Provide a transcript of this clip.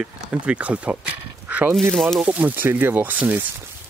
entwickelt hat. Schauen wir mal, ob Myzel gewachsen ist.